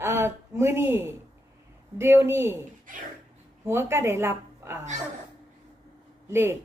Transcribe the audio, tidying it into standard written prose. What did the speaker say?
มื้อนี้ เดี๋ยวนี้ หัวก็ได้รับ เลข